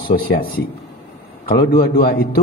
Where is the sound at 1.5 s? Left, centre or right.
Left.